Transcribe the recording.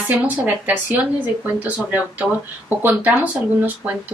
Hacemos adaptaciones de cuentos sobre autor o contamos algunos cuentos.